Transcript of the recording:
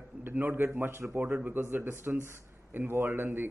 Did not get much reported because the distance involved and the